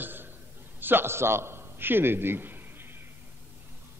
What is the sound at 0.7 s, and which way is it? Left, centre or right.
A man's voice, right.